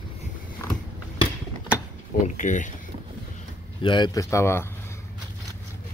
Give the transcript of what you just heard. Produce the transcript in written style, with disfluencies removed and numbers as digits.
Porque ya este estaba.